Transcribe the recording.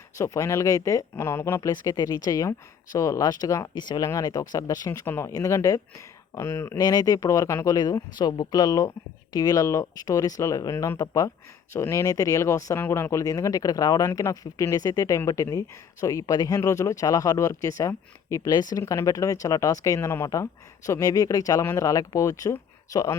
So ఫైనల్గా అయితే మనం అనుకున్న ప్లేస్కి అయితే రీచ్ అయ్యాం. సో లాస్ట్గా ఈ శివలింగాన్ని అయితే ఒకసారి దర్శించుకుందాం. ఎందుకంటే నేనైతే ఇప్పటి వరకు అనుకోలేదు. సో బుక్లలో, టీవీలలో, స్టోరీస్లలో వినడం తప్ప సో నేనైతే రియల్గా వస్తానని కూడా అనుకోలేదు. ఎందుకంటే ఇక్కడికి రావడానికి నాకు 15 డేస్ అయితే టైం పట్టింది. సో ఈ 15 రోజులు చాలా హార్డ్ వర్క్ చేశా. ఈ ప్లేస్ని కనిపెట్టడమే చాలా టాస్క్ అయిందన్నమాట. సో మేబీ ఇక్కడికి చాలామంది రాలేకపోవచ్చు. సో.